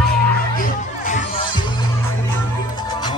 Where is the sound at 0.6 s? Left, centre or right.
Left.